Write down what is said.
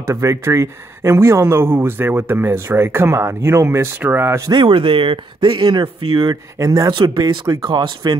The victory, and we all know who was there with The Miz, right? Come on, you know Miztourage. They were there, they interfered, and that's what basically cost Finn